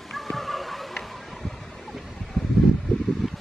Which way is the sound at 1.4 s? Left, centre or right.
Centre.